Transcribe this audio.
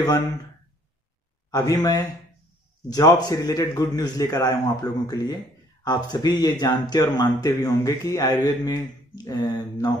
One, अभी मैं job से related good news लेकर आया हूं आप लोगों के लिए। आप सभी ये जानते और मानते भी होंगे कि आयुर्वेद में